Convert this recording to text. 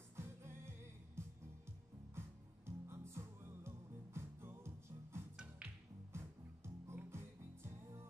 Yesterday, I'm so alone in the Dolce Vita. Oh, baby, tell.